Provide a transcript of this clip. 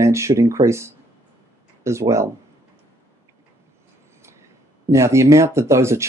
Should increase as well. Now, the amount that those are